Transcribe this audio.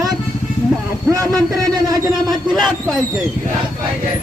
गृहमंत्र्याने राजीनामा दिलाच पाहिजे.